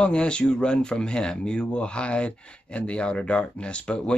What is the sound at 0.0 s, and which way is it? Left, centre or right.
Speech, left.